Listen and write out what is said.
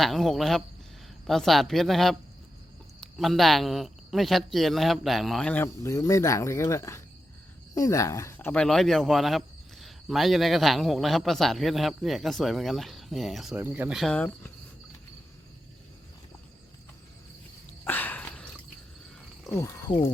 ถาง6นะครับ ปราสาทเพชรนะครับ มันด่างไม่ชัดเจนนะครับ ด่างน้อยนะครับ หรือไม่ด่างเลยก็ได้ ไม่ด่างเอาไป100เดียวพอนะครับ ไม้อยู่ในกระถาง6นะครับ ปราสาทเพชรนะครับ เนี่ยก็สวยเหมือนกันนะเนี่ยสวยเหมือนกันนะครับ โอ้โห